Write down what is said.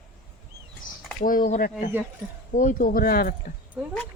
ওই ওপরে একটা, ওই তো ওপরে আর একটা।